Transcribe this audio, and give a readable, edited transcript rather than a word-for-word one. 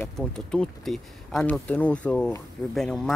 Appunto tutti hanno ottenuto bene o male.